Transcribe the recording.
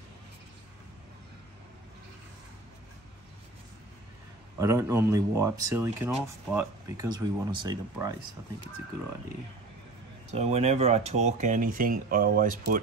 I don't normally wipe silicone off, but because we want to see the brace, I think it's a good idea. So whenever I torque anything, I always put